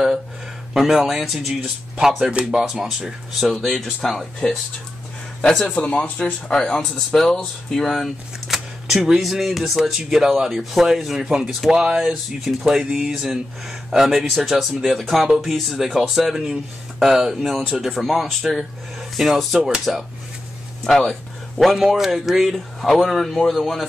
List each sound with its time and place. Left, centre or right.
0.7 s speech: centre
5.5 s speech: centre
5.9 s speech: left
6.5 s speech: centre
20.8 s speech: centre